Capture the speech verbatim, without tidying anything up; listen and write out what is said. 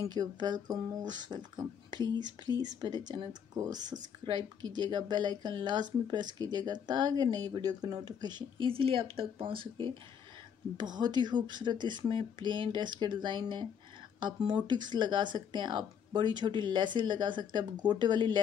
Thank you, welcome, most welcome. Please please मेरे channel को subscribe कीजिएगा, बेल icon लाजमी प्रेस कीजिएगा ताकि नई वीडियो का नोटिफिकेशन इजीली आप तक पहुंच सके। बहुत ही खूबसूरत इसमें प्लेन ड्रेस के डिज़ाइन है। आप मोटिव्स लगा सकते हैं, आप बड़ी छोटी लेसेज लगा सकते हैं, आप गोटे वाली।